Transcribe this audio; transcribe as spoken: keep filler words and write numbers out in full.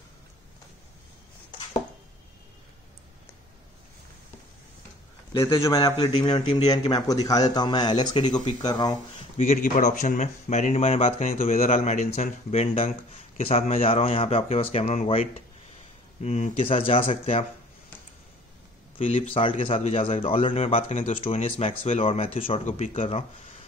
लेते हैं जो मैंने आपके लिए team eleven team design की मैं आपको दिखा देता हूँ। मैं एलेक्स केडी को पिक कर रहा हूँ wicket keeper option में। बैटिंग में बात करें तो वेदरआल, मैडिनसन, बेन डंक के साथ मैं जा रहा हूँ। यहाँ पे आपके पास कैमरॉन वाइट के साथ जा सकते हैं आप, फिलिप साल्ट के साथ भी जा सकते हैं। ऑलराउंडर में बात करें तो स्टोइनिस, मैक्सवेल और मैथ्यू शॉर्ट को पिक कर रहा हूँ।